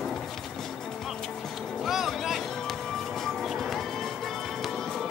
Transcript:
Oh, nice.